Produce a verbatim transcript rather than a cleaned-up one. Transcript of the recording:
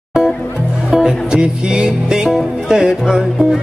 And if you think that I'm